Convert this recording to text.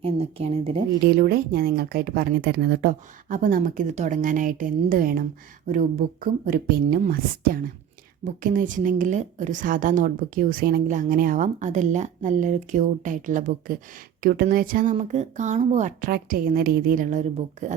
എന്നൊക്കെയാണ് ഇതിൽ വീഡിയോയിലൂടെ ഞാൻ നിങ്ങൾക്കായിട്ട് പറഞ്ഞു തരുന്നത് കേട്ടോ. അപ്പോൾ നമുക്കിത് തുടങ്ങാനായിട്ട് എന്ത് വേണം? ഒരു ബുക്കും ഒരു പെന്നും മസ്റ്റാണ്. ബുക്കെന്ന് വെച്ചിട്ടുണ്ടെങ്കിൽ ഒരു സാധാ നോട്ട്ബുക്ക് യൂസ് ചെയ്യണമെങ്കിൽ അങ്ങനെ ആവാം. അതല്ല, നല്ലൊരു ക്യൂട്ടായിട്ടുള്ള ബുക്ക്. ക്യൂട്ടെന്ന് വെച്ചാൽ നമുക്ക് കാണുമ്പോൾ അട്രാക്റ്റ് ചെയ്യുന്ന രീതിയിലുള്ള ഒരു ബുക്ക്.